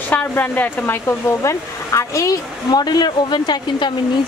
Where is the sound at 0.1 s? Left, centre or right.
Left.